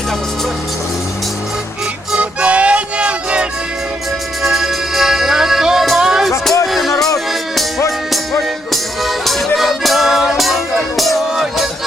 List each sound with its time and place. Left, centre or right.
2.1 s music: right
4.4 s music: centre
8.1 s music: centre